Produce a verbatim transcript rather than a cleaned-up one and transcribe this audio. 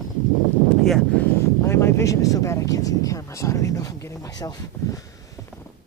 Yeah, my, my vision is so bad I can't see the camera, so I don't even know if I'm getting myself.